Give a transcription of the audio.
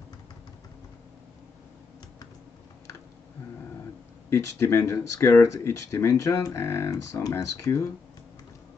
Each dimension, squared each dimension, and some SQ.